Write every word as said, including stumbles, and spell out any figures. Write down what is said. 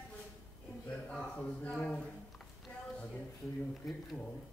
In the Is that Apostles' also yours? doctrine, I don't fellowship, see your picture on it.